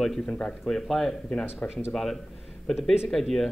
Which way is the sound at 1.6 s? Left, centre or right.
Left.